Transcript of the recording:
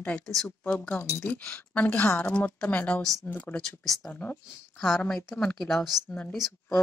అయితే సూపర్గా ఉంది. మనకి హారం మొత్తం ఎలా వస్తుందో కూడా చూపిస్తాను. హారం అయితే మనకి ఇలా వస్తుందండి. సూపర్.